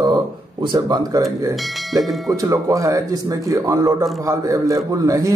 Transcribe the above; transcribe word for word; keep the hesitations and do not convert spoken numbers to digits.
तो उसे बंद करेंगे। लेकिन कुछ लोको है जिसमें कि unloader valve available नहीं।